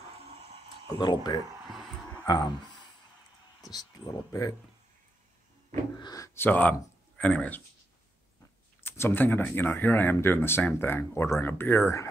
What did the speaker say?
A little bit. Just a little bit. So, anyways, so I'm thinking, you know, here I am doing the same thing, ordering a beer.